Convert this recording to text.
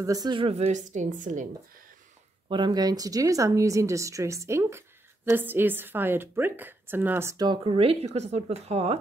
This is reverse stencilling. What I'm going to do is I'm using Distress ink. This is Fired Brick. It's a nice dark red because I thought with heart.